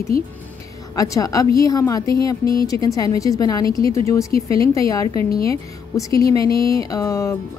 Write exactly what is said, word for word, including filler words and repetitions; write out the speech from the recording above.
थी। अच्छा, अब ये हम आते हैं अपने चिकन सैंडविचेस बनाने के लिए। तो जो उसकी फिलिंग तैयार करनी है उसके लिए मैंने आ,